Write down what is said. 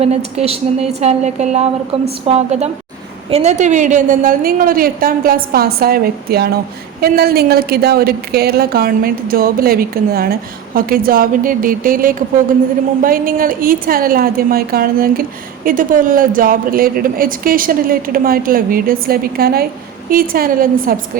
Education എന്ന ഈ ചാനലിലേക്ക് എല്ലാവർക്കും സ്വാഗതം. ഇന്നത്തെ വീഡിയോ എന്തെന്നാൽ, നിങ്ങളൊരു എട്ടാം ക്ലാസ് പാസ്സായ വ്യക്തിയാണോ? എന്നാൽ നിങ്ങൾക്കിതാ ഒരു കേരള ഗവൺമെൻറ് ജോബ് ലഭിക്കുന്നതാണ്. ഓക്കെ, ജോബിന്റെ ഡീറ്റെയിലേക്ക് പോകുന്നതിന് മുമ്പായി നിങ്ങൾ ഈ ചാനൽ ആദ്യമായി കാണുന്നതെങ്കിൽ ഇതുപോലുള്ള ജോബ് റിലേറ്റഡും എഡ്യൂക്കേഷൻ റിലേറ്റഡുമായിട്ടുള്ള വീഡിയോസ് ലഭിക്കാനായി ഈ ചാനൽ ഒന്ന് സബ്സ്ക്രൈബ്.